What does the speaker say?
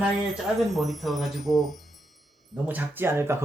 하나의 작은 모니터 가지고 너무 작지 않을까.